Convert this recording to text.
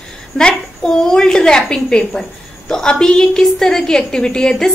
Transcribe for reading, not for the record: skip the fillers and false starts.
That old wrapping paper. तो अभी ये किस तरह की एक्टिविटी है? This